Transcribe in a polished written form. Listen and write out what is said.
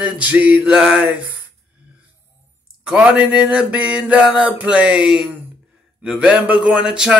G life. Caught in a $billion plane. November going to China.